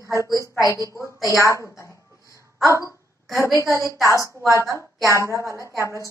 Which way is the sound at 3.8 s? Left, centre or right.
Left.